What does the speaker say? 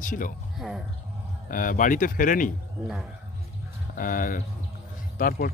ছিল? হ্যাঁ। বাড়িতে ফেরেনি? না। তারপর?